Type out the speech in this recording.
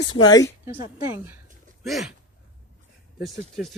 This way. There's that thing. Yeah. There's just.